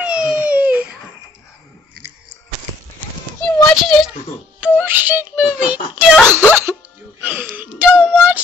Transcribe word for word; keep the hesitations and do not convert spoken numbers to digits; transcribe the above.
You watch this bullshit movie. Don't, don't watch.